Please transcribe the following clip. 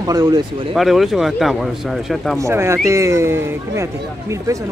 Un par de boludeces igual, ¿eh? Un par de boludeces cuando estamos, o sea, ya estamos. Ya me gasté, ¿qué me gasté? 1000 pesos.